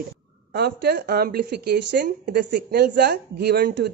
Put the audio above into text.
After amplification, the signals are given to